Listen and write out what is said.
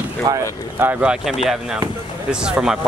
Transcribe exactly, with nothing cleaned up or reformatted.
All right, all right, bro. I can't be having that. This is for my.